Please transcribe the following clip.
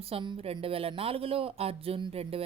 2004లో అర్జున్, రెండు